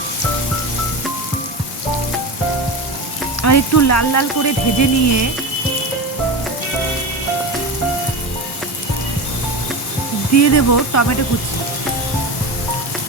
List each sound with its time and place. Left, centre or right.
3.4 s speech: left
10.3 s speech: left